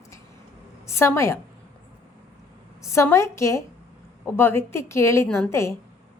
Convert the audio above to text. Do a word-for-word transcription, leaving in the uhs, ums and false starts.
ಸಮಯ. ಸಮಯಕ್ಕೆ ಒಬ್ಬ ವ್ಯಕ್ತಿ ಕೇಳಿದ್ನಂತೆ.